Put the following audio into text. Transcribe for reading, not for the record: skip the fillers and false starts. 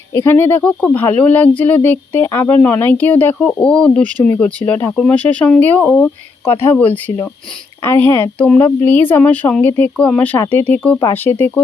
এখানে দেখো খুব ভালো লাগছিল দেখতে। আবার ননাইকেও দেখো, ও দুষ্টুমি করছিল, ঠাকুরমশাইয়ের সঙ্গেও ও কথা বলছিল। আর হ্যাঁ, তোমরা প্লিজ আমার সঙ্গে থেকো, আমার সাথে থেকো, পাশে থেকো।